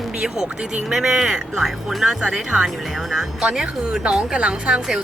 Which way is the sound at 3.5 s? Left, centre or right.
Right.